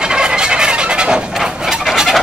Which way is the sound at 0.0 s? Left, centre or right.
Centre.